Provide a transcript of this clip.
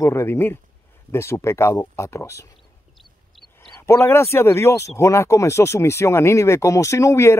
Redimir de su pecado atroz. Por la gracia de Dios, Jonás comenzó su misión a Nínive como si no hubiera